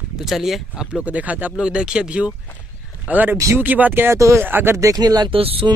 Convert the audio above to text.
तो चलिए आप लोग को दिखाते हैं, आप लोग देखिए व्यू। अगर व्यू की बात करें तो अगर देखने लायक तो।